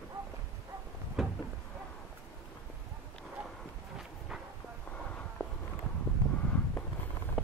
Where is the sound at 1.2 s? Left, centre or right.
Centre.